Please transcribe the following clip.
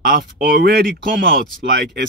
have already come out like.